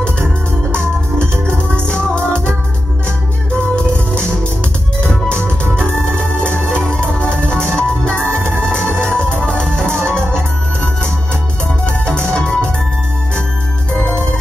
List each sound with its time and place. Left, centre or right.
0.7 s music: centre
5.8 s organ: centre
6.7 s music: centre
12.2 s music: centre